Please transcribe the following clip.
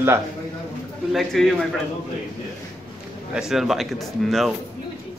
Luck. Good luck to you, my friend. عشان باقي كنتسناو.